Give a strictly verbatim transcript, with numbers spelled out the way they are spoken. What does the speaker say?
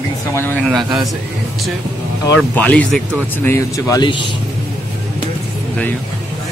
মাঝে মাঝে এখানে রাখা আছে। হচ্ছে আবার বালিশ দেখতে পাচ্ছেন, এই হচ্ছে বালিশ। যাই হোক।